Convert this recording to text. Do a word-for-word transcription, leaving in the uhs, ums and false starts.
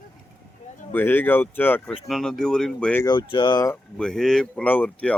बहेगावच्या कृष्णा नदीवरील बहेगावच्या बहे पुलावरती.